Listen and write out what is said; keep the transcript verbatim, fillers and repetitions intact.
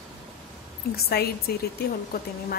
ಈಗ ಸೈಡ್ಸ್ ಈ ರೀತಿ ಹೊಲ್ಕೋತೀನಿ.